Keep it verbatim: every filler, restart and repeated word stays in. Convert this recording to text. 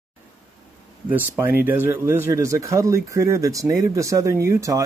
The spiny desert lizard is a cuddly critter that's native to southern Utah.